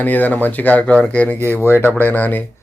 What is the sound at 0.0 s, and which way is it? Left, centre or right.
Speech, left.